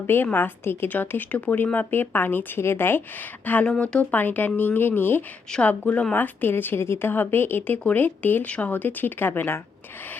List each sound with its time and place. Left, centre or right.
0.1 s a woman's voice: left
3.7 s speech: centre
4.1 s a woman's voice: left
5.6 s a woman's voice: left